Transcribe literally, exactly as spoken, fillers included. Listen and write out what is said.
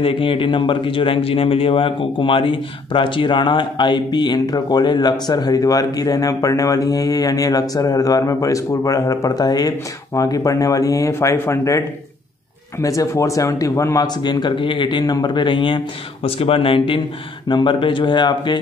देखें eighteen number की जो रैंक जिन्हें मिली है वह है कुमारी Prachi Rana, I P inter college Laksar Haridwar की रहने पढ़ने वाली हैं ये, यानी लक्सर हरिद्वार में स्कूल पढ़ता है ये, वहाँ की पढ़ने वाली हैं ये। फाइव हंड्रेड में से four seventy one marks gain करके ये एटीन नंबर पे रही हैं। उसके बाद नाइनटीन नंबर पे जो है आपके।